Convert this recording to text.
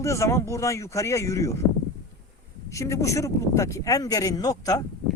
Zaman buradan yukarıya yürüyor. Şimdi bu şurupluktaki en derin nokta.